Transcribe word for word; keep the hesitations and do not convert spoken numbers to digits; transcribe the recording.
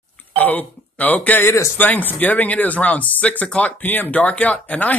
Oh, okay, it is Thanksgiving. It is around six o'clock P M dark out, and I